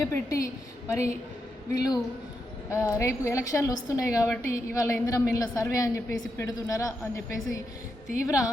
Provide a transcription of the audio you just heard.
పెట్టి మరి వీళ్ళు రేపు ఎలక్షన్లు వస్తున్నాయి కాబట్టి ఇవాళ ఇందిరమ్మ ఇళ్ళ సర్వే అని చెప్పేసి పెడుతున్నారా అని చెప్పేసి తీవ్ర.